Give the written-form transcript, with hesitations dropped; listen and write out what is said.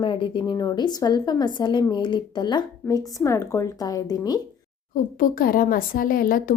ಮಾಡಿದ್ದೀನಿ ನೋಡಿ. ಸ್ವಲ್ಪ ಮಸಾಲೆ ಮೇಲಿತ್ತಲ್ಲ, ಮಿಕ್ಸ್ ಮಾಡ್ಕೊಳ್ತಾ ಇದ್ದೀನಿ. ಉಪ್ಪು, ಖಾರ, ಮಸಾಲೆ ಎಲ್ಲ.